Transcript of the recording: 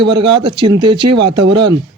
वर्गात चिंतेचे वातावरण.